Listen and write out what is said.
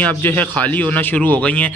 अब जो है खाली होना शुरू हो गई हैं।